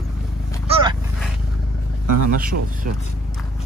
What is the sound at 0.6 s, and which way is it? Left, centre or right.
Dog, centre.